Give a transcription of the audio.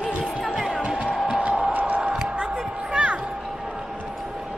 Idzie z kamerą. A ten pcha!